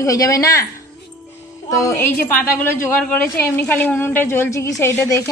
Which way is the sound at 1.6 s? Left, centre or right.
Left.